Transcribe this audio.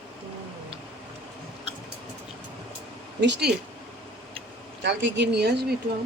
মিষ্টি, কালকে গিয়ে নিয়ে আসবি একটু।